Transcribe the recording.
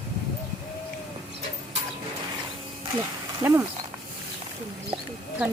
લે લે મમ્મા.